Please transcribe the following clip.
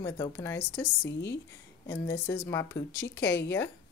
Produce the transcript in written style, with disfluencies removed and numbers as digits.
With Open Eyes to See, and this is my Poochie Kaya.